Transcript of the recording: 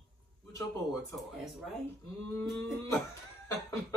With your boy toy. That's right.